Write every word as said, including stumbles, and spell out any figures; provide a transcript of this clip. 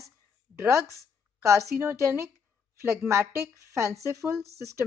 Drugs, carcinogenic, phlegmatic, fanciful, systematic.